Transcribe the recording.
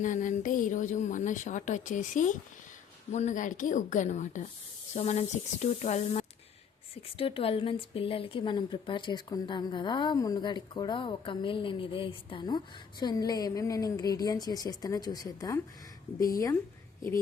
అంటే ఈరోజు మన షార్ట్ వచ్చేసి మున్నుగాడికి ఉగ్గు అనమాట. సో మనం 6 to 12 months పిల్లలకి మనం ప్రిపేర్ చేసుకుంటాం కదా, మున్నుగాడికి కూడా ఒక మీల్ నేను ఇదే ఇస్తాను. సో ఇందులో ఏమేమి నేను ఇంగ్రీడియంట్స్ యూస్ చేస్తానో చూసేద్దాం. బియ్యం, ఇవి.